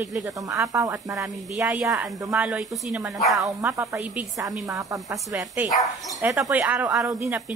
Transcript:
Liglig at umaapaw at maraming biyaya ang dumaloy kung sino man ang taong mapapaibig sa aming mga pampaswerte. Ito po ay araw-araw din na